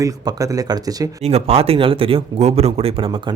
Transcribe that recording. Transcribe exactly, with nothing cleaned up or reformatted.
கோயிலுக்கு பக்கத்துலேயே கிடச்சிச்சு. நீங்கள் பார்த்தீங்கனாலும் தெரியும், கோபுரம் கூட இப்போ நம்ம கண்.